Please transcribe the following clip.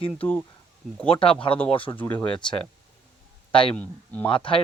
কিন্তু গোটা ভারতবর্ষ জুড়ে হয়েছে। তাই মাথায়।